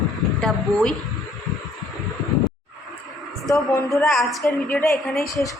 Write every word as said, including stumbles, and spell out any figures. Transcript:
একটা বই। তো বন্ধুরা, আজকের ভিডিওটা এখানেই শেষ।